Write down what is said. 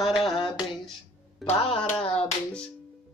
Parabéns, parabéns.